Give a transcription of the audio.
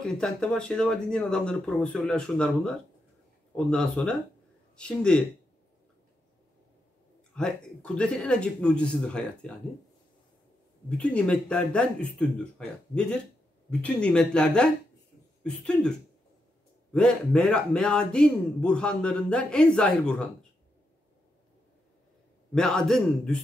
İnternette var, şeyde var, dinleyen adamları, profesörler, şunlar bunlar. Ondan sonra şimdi kudretin en acip mucizesidir hayat yani. Bütün nimetlerden üstündür hayat. Nedir? Bütün nimetlerden üstündür. Ve meadin burhanlarından en zahir burhandır. Meadın